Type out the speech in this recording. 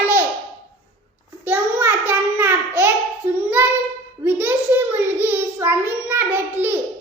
आले तेव्हा त्यांना एक सुंदर विदेशी मुलगी स्वामींना भेटली.